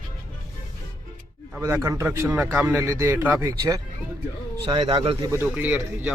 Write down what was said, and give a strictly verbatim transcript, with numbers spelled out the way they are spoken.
આ બધા કન્સ્ટ્રક્શનના કામને લીધે ટ્રાફિક છે. શાયદ આગળથી બધું ક્લિયર થઈ.